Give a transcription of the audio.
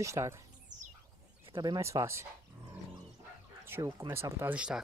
Estacas. Fica bem mais fácil. Deixa eu começar a botar as estacas.